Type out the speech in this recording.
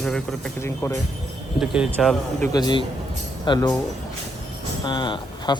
এভাবে করে প্যাকেজিং করে 2 কেজি চাল, 2 কেজি আলু, হাফ।